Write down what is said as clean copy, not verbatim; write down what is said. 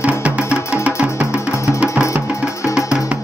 (no speech)